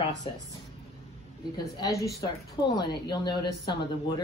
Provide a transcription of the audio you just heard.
Process, because as you start pulling it, you'll notice some of the water.